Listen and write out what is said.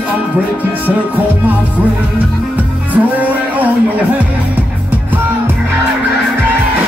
I'm breaking circle, my friend. Throw it on your head.